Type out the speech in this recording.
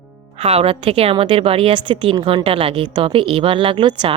হাওড়ার থেকে আমাদের বাড়ি আসতে 3 ঘন্টা লাগে, তবে এবার লাগলো 4।